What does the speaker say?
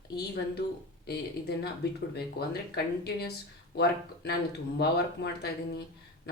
ಈ ಒಂದು ಇದನ್ನು ಬಿಟ್ಬಿಡಬೇಕು. ಅಂದರೆ ಕಂಟಿನ್ಯೂಸ್ ವರ್ಕ್, ನಾನು ತುಂಬ ವರ್ಕ್ ಮಾಡ್ತಾಯಿದ್ದೀನಿ.